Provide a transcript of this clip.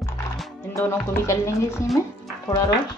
इन दोनों को भी कर लेंगे इसी में थोड़ा रोस्ट।